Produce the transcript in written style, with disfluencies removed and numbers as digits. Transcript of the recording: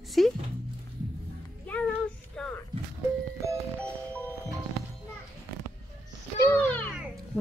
See? Yellow star. Star.